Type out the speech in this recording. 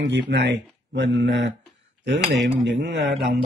Dịp này mình tưởng niệm những đồng.